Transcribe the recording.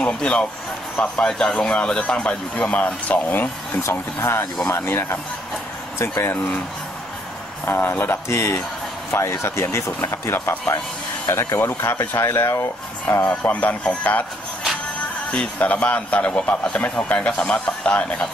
ลมที่เราปรับไปจากโรงงานเราจะตั้งไปอยู่ที่ประมาณ2ถึง 2.5 อยู่ประมาณนี้นะครับ ซึ่งเป็น ระดับที่ไฟเสถียรที่สุดนะครับที่เราปรับไป แต่ถ้าเกิดว่าลูกค้าไปใช้แล้ว ความดันของก๊าซ ที่แต่ละบ้านแต่ละหัวปรับอาจจะไม่เท่ากันก็สามารถปรับได้นะครับ